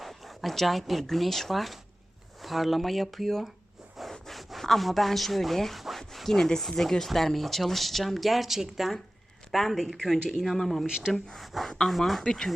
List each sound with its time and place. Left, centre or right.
0.0 s a sound: centre
1.0 s speech: centre
10.8 s speech: centre
11.3 s speech: centre
12.2 s speech: centre